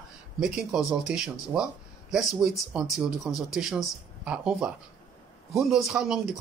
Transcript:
Making consultations. Well, let's wait until the consultations are over. Who knows how long the